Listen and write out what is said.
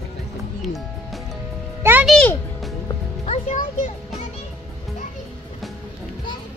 Daddy! I saw you, Daddy. Daddy. Daddy.